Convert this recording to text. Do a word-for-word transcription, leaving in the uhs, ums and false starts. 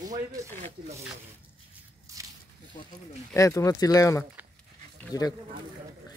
এ তোমরা চিল্লাইও না, যেটা।